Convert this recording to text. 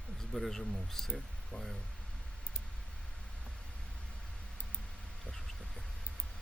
Збережемо все, файл. Та що ж таке?